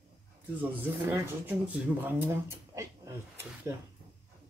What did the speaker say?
Ndizozivula umzimba kancinci. Ayi, azichithe.